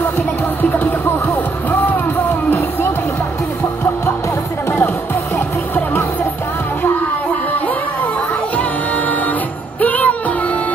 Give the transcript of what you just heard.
Peekaboo, boom boom, 네 심장이 터지는 pop pop pop pedal to the metal. Click click click, put 'em up to the sky, high high high.